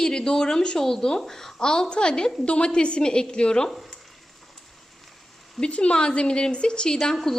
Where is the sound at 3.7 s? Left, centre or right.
Centre.